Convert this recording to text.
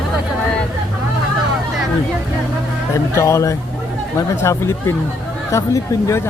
นี่เต็มจอเลย มันเป็นชาวฟิลิปปินส์ชาวฟิลิปปินส์เยอะจัง.